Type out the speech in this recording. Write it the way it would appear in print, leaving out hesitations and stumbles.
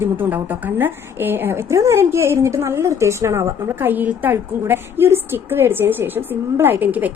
ബുദ്ധിമുട്ടുണ്ടാവും കേട്ടോ. കണ്ണ് എത്രയോ നേരം എനിക്ക് എരിഞ്ഞിട്ട് നല്ല ഇറിറ്റേഷനാണ് ആവുക. നമ്മുടെ കയ്യിലത്തെ അഴുക്കും കൂടെ ഈ ഒരു സ്റ്റിക്ക് മേടിച്ചതിന് ശേഷം സിമ്പിളായിട്ട് എനിക്ക്.